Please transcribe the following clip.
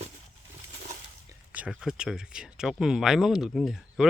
잘 컸죠. 이렇게 조금 많이 먹었거든요.